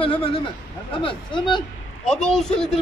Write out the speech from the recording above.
Hemen hemen hemen. Hemen hemen. Abi 10 senedir.